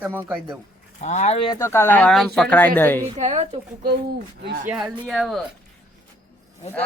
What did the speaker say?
તમને કહી દઉં. સારું, એ તો કાલા વાળામાં પકડાઈ દે. થાય ચોખ્ખું કહું, પૈસા હાલ નહીં આવે. એ તો.